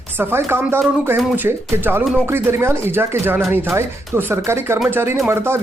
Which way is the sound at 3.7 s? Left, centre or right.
Right.